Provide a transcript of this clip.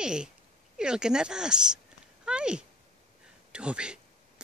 Hey, you're looking at us. Hi, Toby.